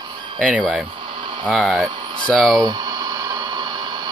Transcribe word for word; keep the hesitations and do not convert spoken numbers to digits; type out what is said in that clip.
Anyway, all right, so.